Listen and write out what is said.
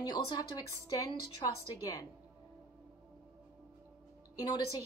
And you also have to extend trust again in order to